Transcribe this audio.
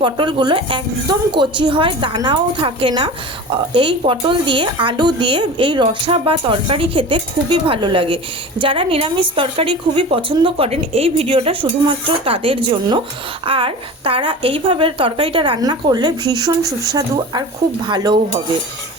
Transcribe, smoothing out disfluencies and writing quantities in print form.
পটলগুলো একদম কচি হয়, দানাও থাকে না। এই পটল দিয়ে আলু দিয়ে এই রসা বা তরকারি খেতে খুবই ভালো লাগে। যারা নিরামিষ তরকারি খুবই পছন্দ করেন, এই ভিডিওটা শুধুমাত্র তাদের জন্য। আর তারা এইভাবে তরকারিটা রান্না করলে ভীষণ সুস্বাদু আর খুব ভালোও হবে।